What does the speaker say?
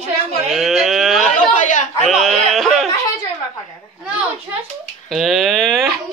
Una mordidita. No, para allá. My hands are in my pocket. No, trust me.